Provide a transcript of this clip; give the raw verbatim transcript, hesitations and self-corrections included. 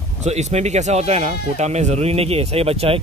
सो, इसमें भी कैसा होता है ना, कोटा में ज़रूरी नहीं कि ऐसा ही बच्चा है।